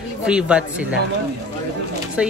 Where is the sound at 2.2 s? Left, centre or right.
Centre.